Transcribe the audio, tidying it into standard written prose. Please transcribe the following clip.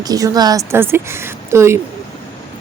কি সুন্দর আসতেছি। তো।